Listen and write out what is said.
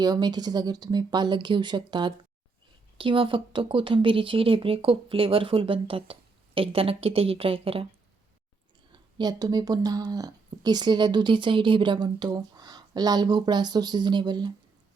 मेथीच्या जागेवर तुम्ही पालक घेऊ शकतात किंवा फक्त कोथिंबिरीचे ढेबरे खूप फ्लेवरफुल बनतात. एकदा नक्की तेही ट्राय करा. यात तुम्ही पुन्हा किसलेल्या दुधीचाही ढेबरा बनतो. लाल भोपळा असतो सीझनेबल.